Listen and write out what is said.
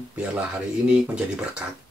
Biarlah hari ini menjadi berkat.